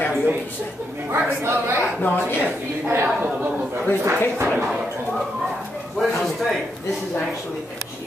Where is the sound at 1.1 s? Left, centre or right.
Right.